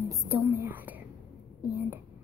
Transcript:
I'm still mad. And